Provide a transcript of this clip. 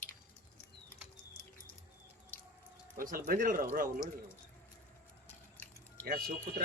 ಒಂದ್ಸಲ ಬಂದಿರಲ್ರ ಅವರು, ಅವ್ರು ನೋಡಿದ್ರು. ಯಾರು ಶಿವಪುತ್ರ?